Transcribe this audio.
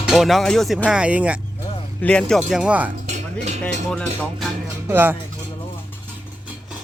โอ้น้องอายุ15เองอะ เรียนจบยังว่า มันวิ่งแตกหมดแล้วสองคันเนี่ยมัน เหรอ แตกหมดแล้วล้อ